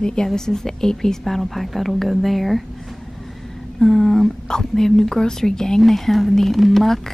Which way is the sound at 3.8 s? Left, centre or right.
Centre.